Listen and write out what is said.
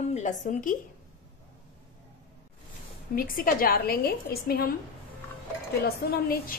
हम लहसुन की मिक्सी का जार लेंगे, इसमें हम जो लहसुन हमने